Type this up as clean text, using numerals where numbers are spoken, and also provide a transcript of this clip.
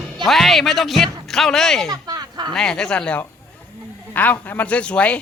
เฮ้ย ไม่ต้องคิด เข้าเลย แน่ จังซั่นแล้ว เอาให้มันสวยๆ